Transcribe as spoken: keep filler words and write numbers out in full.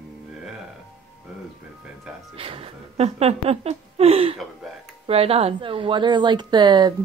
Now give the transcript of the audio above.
Yeah, that has been fantastic sometimes. So, coming back. Right on. So what are like the